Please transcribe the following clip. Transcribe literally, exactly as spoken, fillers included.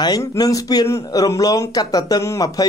ង និងស្ពានរំលងកាត់ទទឹងម្ភៃ។